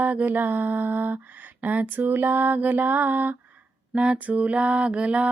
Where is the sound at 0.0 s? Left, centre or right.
Right.